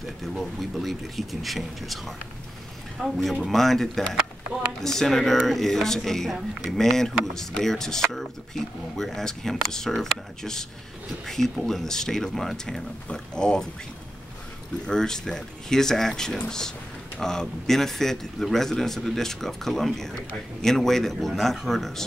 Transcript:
That the Lord, we believe that he can change his heart. We are reminded that the senator is a man who is there to serve the people. And we're asking him to serve not just the people in the state of Montana, but all the people. We urge that his actions benefit the residents of the District of Columbia in a way that will not hurt us.